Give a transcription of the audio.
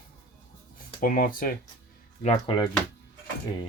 W pomocy dla kolegi.